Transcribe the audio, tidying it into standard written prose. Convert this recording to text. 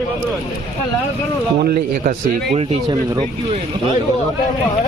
Only 81. ગુલટી છે મિત્રો, જોઈ શકો છો.